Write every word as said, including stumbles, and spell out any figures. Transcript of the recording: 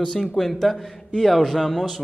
cincuenta y ahorramos.